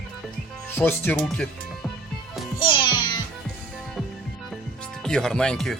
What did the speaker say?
Шості руки. Ось такі гарненькі.